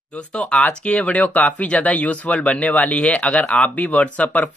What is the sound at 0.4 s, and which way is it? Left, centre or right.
Speech, centre.